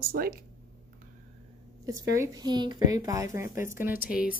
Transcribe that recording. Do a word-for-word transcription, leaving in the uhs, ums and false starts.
Like, it's very pink, very vibrant, but it's gonna taste.